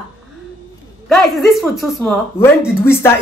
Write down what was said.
Guys, is this food too small? When did we start